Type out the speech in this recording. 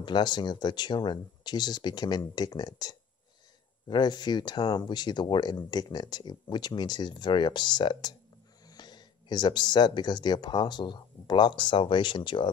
Blessing of the children, Jesus became indignant. Very few times we see the word indignant, which means he's very upset. He's upset because the apostles blocked salvation to others.